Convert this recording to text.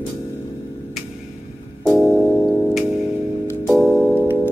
(no speech)